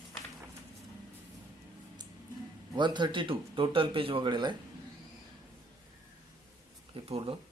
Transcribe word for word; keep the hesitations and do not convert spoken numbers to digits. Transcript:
One thirty two total page वगैरे आहे हे पूर्ण.